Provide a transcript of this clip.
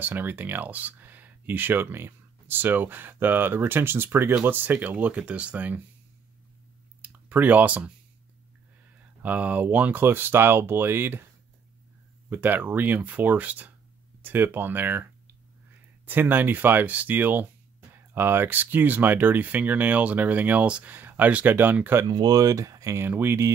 And everything else he showed me. So the retention's pretty good. Let's take a look at this thing. Pretty awesome. Wharncliffe style blade with that reinforced tip on there. 1095 steel. Excuse my dirty fingernails and everything else. I just got done cutting wood and weed.